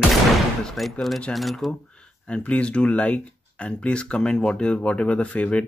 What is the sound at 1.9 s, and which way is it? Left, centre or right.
Speech, centre.